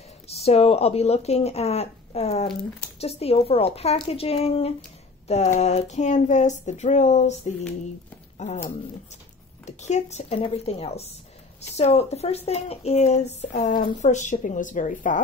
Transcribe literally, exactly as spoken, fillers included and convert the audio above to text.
So I'll be looking at um, just the overall packaging, the canvas, the drills, the, um, the kit, and everything else. So the first thing is, um, first shipping was very fast.